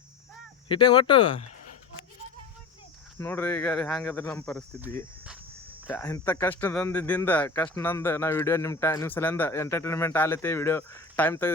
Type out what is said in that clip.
ಹಿಟ್ಟಂಗೆ ಒಟ್ಟು ನೋಡ್ರಿ ಈಗ ಹ್ಯಾಂಗದ್ರ ನಮ್ಮ ಪರಿಸ್ಥಿತಿ. ಇಂಥ ಕಷ್ಟದಿಂದ ಕಷ್ಟ ನಂದು ನಾವು ವಿಡಿಯೋ ನಿಮ್ಮ ಸಲಿಂದ ಎಂಟರ್ಟೈನ್ಮೆಂಟ್ ಆಲೈತೆ. ವಿಡಿಯೋ ಟೈಮ್ ತೆಗೆದು.